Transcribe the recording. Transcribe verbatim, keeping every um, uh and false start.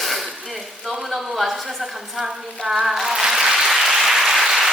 네, 너무너무 와주셔서 감사합니다.